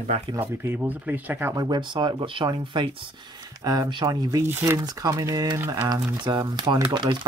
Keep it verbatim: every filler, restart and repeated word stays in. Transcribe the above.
Back in, lovely people. So please check out my website. I've got Shining Fates, um, shiny V-tins coming in, and um, finally got those.